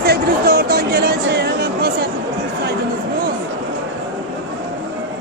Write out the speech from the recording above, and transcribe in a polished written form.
Saydınız da oradan gelen şeye hemen pas atıp vursaydınız ne olur?